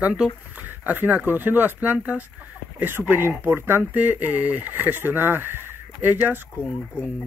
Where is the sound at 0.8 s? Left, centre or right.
Right.